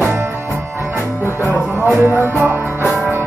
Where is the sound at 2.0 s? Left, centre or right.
Right.